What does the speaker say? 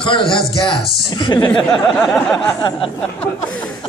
Car that has gas.